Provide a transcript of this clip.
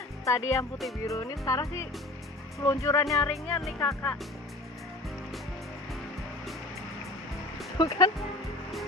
Tadi yang putih biru ini sekarang sih peluncurannya ringan nih kakak. Tuh kan.